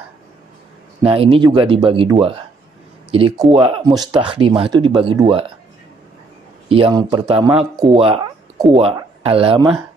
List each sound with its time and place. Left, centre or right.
1.0 s speech: right
6.7 s speech: centre